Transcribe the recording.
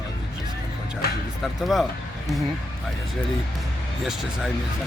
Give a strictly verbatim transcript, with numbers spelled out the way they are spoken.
igrzyskach chociażby wystartowała. Mhm. A jeżeli jeszcze zajmie